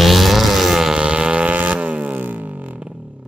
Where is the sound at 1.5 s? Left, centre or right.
Right.